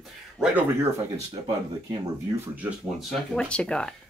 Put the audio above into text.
Right over here, if I can step out of the camera view for just 1 second. What you got?